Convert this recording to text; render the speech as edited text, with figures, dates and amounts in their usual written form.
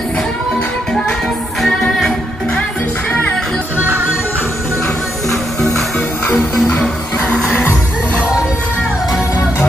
Side by side as the shadows.